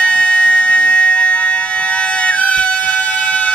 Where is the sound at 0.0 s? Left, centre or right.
Left.